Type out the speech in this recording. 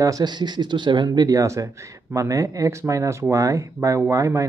আছে 6:7 বুলি দিয়া আছে। মানে x minus y by y minus.